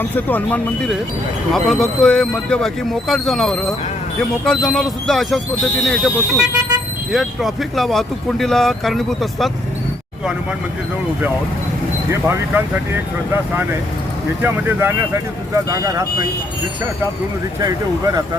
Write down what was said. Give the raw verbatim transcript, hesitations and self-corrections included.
रामसेतू हनुमान मंदिर आहे. आपण बघतोय मध्यभागी मोकाट जनावर, हे मोकाट जनावर सुद्धा अशाच पद्धतीने इथे बसून हे ट्रॉफिकला, वाहतूक कोंडीला कारणीभूत असतात. हनुमान मंदिरजवळ उभे आहोत. हे भाविकांसाठी एक श्रद्धास्थान आहे. याच्यामध्ये जाण्यासाठी सुद्धा जागा राहत नाही. रिक्षा स्टॉप दोन रिक्षा इथे उभ्या राहतात.